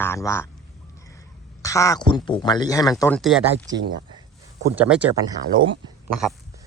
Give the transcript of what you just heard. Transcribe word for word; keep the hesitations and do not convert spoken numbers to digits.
การว่า ถ้าคุณปลูกมะลิให้มันต้นเตี้ยได้จริงอ่ะ คุณจะไม่เจอปัญหาล้มนะครับ